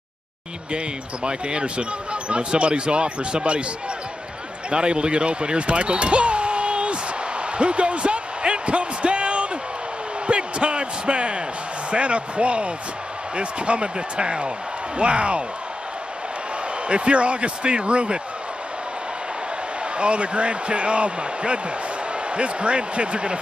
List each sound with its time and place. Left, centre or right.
0.7 s speech: right
4.6 s basketball bounce: right
10.2 s speech: right
16.8 s speech: right
20.0 s speech: right